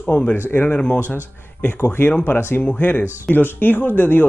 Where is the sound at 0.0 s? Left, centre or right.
Left.